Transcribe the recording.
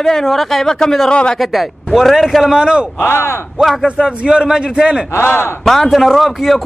Habeen hore qaybo ka mida roobaa ka daay. War reer Kalmaanow, wax kastaad iskii hor imaan jirteene, maantana roobkiiyo.